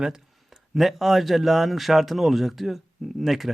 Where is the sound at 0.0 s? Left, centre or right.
Centre.